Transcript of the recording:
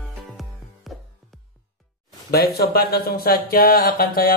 Baik sobat, langsung saja akan saya